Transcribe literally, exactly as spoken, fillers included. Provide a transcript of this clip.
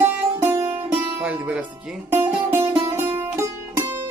Πάλι την περαστική.